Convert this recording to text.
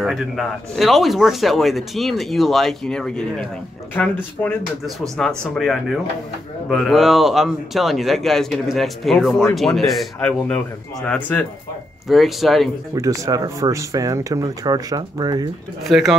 I did not. It always works that way. The team that you like, you never get anything. Kind of disappointed that this was not somebody I knew, but well, I'm telling you, that guy's going to be the next Pedro Martinez. Hopefully one day I will know him. So that's it. Very exciting. We just had our first fan come to the card shop right here. Thick on.